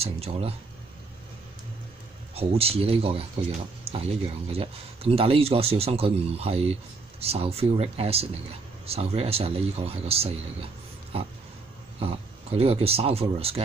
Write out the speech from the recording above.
成咗咧，好似呢個嘅個樣啊一樣嘅啫。咁但係呢個小心佢唔係 sulfuric acid 嚟嘅，sulfuric acid 係呢個係個4嚟嘅。啊，佢呢個叫 sulfurous 嘅。